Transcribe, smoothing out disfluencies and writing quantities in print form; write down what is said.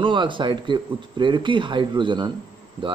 Monoxide के उत्प्रेरकी हाइड्रोजनन।